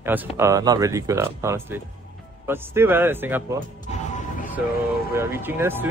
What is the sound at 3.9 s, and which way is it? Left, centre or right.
Music, left.